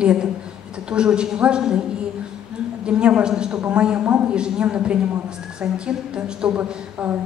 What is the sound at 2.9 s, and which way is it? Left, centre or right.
A woman's voice, right.